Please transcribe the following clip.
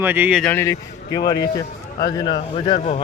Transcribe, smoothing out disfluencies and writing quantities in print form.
જઈએ, જાણી લઈએ કેવા રહે છે આજના બજાર ભાવ.